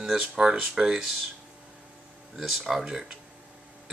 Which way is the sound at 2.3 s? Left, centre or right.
Centre.